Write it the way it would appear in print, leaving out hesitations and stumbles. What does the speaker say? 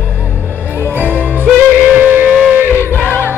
Jesus.